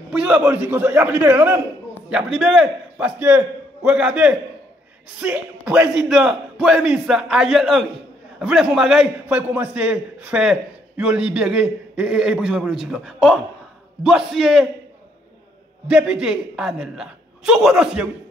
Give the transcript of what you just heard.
Prizonye politik yo, y ap libere kanmenm. Y ap libere. Paske, regade, si prezidan, premye minis la, Ariel Henry, vle fè yon bagay, fò l kòmanse fè yo libere prizonye politik la. Ò, dosye depite Anel la, se yon gwo dosye, wi.